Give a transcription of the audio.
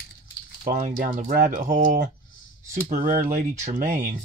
Falling Down the Rabbit Hole. Super rare Lady Tremaine.